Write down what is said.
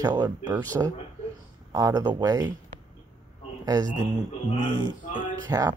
Bursa out of the way as the knee cap.